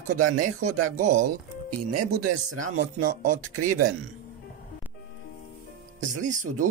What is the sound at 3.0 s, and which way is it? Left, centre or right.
Speech, right.